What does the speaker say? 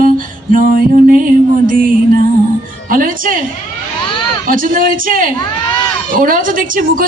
নয়নে মদিনা। ভালো হয়েছে? পছন্দ হয়েছে? ওরাও তো দেখছি মুখস্থ।